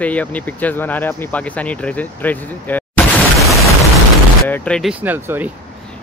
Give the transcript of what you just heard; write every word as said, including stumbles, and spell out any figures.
ये अपनी पिक्चर्स बना रहे हैं अपनी पाकिस्तानी ट्रेडिशनल सॉरी।